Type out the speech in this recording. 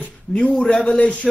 new revelation.